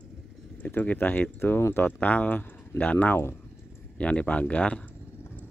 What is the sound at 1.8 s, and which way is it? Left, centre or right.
Speech, left.